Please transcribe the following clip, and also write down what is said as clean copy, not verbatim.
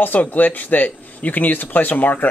Also a glitch that you can use to place a marker